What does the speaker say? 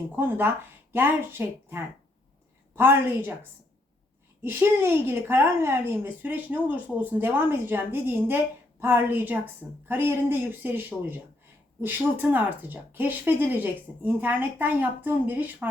Konuda gerçekten parlayacaksın. İşinle ilgili karar verdiğin ve süreç ne olursa olsun devam edeceğim dediğinde parlayacaksın. Kariyerinde yükseliş olacak. Işıltın artacak. Keşfedileceksin. İnternetten yaptığın bir iş var.